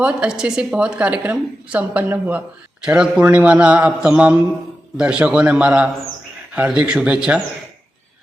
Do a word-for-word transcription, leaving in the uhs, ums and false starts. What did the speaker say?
बहुत अच्छे से बहुत कार्यक्रम संपन्न हुआ। શરદ પૂર્ણિમાના આપ તમામ દર્શકોને મારા હાર્દિક શુભેચ્છા.